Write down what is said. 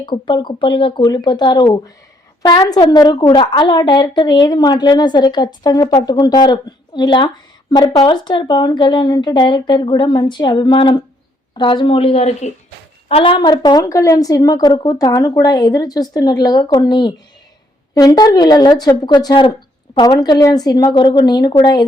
కుప్పలు కుప్పలుగా కూలిపోతారు ఫ్యాన్స్ అందరూ కూడా. అలా డైరెక్టర్ ఏది మాట్లాడినా సరే ఖచ్చితంగా పట్టుకుంటారు. ఇలా మరి పవర్ స్టార్ పవన్ కళ్యాణ్ అంటే డైరెక్టర్ కూడా మంచి అభిమానం రాజమౌళి గారికి. అలా మరి పవన్ కళ్యాణ్ సినిమా కొరకు తాను కూడా ఎదురు చూస్తున్నట్లుగా కొన్ని ఇంటర్వ్యూలలో చెప్పుకొచ్చారు. పవన్ కళ్యాణ్ సినిమా కొరకు నేను కూడా.